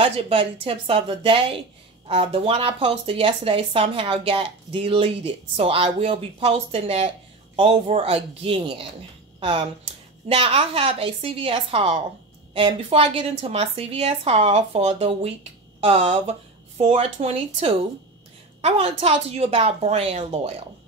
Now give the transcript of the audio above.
Budget Buddy tips of the day. The one I posted yesterday somehow got deleted, so I will be posting that over again. Now I have a CVS haul, and before I get into my CVS haul for the week of 4/22, I want to talk to you about BrandLoyal.